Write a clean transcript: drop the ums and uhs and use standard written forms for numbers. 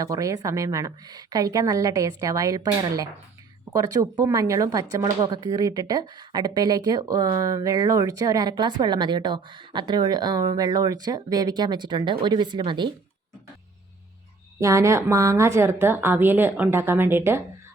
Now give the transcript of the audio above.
കുറേ സമയം വേണം. കഴിക്കാൻ നല്ല ടേസ്റ്റാണ്, വയൽപ്പയറല്ലേ. കുറച്ച് ഉപ്പും മഞ്ഞളും പച്ചമുളകും ഒക്കെ കീറിയിട്ടിട്ട് അടുപ്പയിലേക്ക് വെള്ളം ഒഴിച്ച് ഒരു അര ഗ്ലാസ് വെള്ളം മതി കേട്ടോ. അത്രയും വെള്ളം ഒഴിച്ച് വേവിക്കാൻ വെച്ചിട്ടുണ്ട്. ഒരു വിസിൽ മതി. ഞാൻ മാങ്ങ ചേർത്ത് അവിയൽ ഉണ്ടാക്കാൻ വേണ്ടിയിട്ട്.